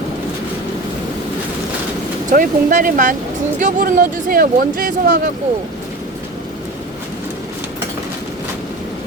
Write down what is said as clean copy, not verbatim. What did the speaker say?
저희 봉다리 두 겹으로 넣어주세요. 원주에서 와갖고.